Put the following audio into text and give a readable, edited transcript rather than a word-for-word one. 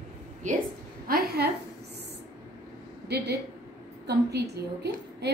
Yes, I have did it completely, okay? I